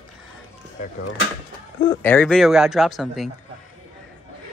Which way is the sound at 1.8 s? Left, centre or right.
Centre.